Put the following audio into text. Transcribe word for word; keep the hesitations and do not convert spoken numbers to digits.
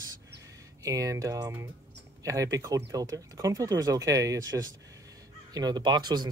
And um, it had a big cone filter. The cone filter was okay. It's just, you know, the box wasn't.